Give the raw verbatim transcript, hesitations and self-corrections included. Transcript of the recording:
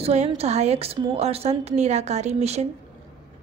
स्वयं सहायक समूह और संत निरंकारी मिशन।